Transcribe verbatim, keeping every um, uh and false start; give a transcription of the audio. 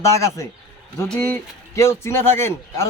দাগ আছে। যদি কেউ চিনে থাকেন কারো।